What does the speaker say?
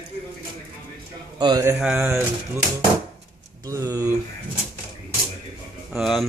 It has blue, blue. I'm